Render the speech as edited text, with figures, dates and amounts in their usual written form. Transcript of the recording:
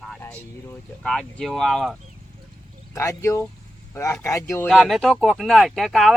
આ હીરો છે. કાચ જેવો આવે. કાચ જેવો, આ કાચ જેવો છે. તમે તો કોકને અટેક આવે.